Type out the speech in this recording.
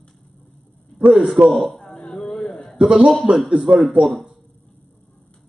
Praise God. Hallelujah. Development is very important.